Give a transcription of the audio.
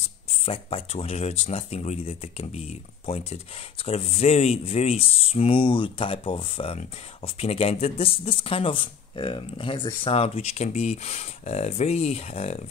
Flat by 200 hertz, nothing really that can be pointed. It's got a very, very smooth type of pin again. This kind of has a sound which can be very,